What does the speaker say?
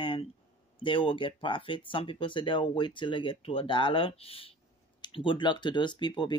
And they will get profit. Some people say they'll wait till they get to $1. Good luck to those people.